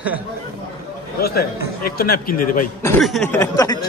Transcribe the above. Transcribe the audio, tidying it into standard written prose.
दोस्त है, एक तो नैपकिन दे दे भाई।